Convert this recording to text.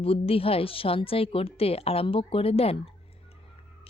বুদ্ধি হয় সঞ্চয় করতে আরম্ভ করে দেন।